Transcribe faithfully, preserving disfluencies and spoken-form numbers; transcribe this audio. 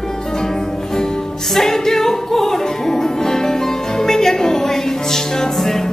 Sem o teu corpo, minha noite está deserta.